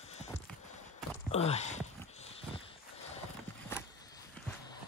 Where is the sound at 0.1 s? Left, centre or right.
Centre.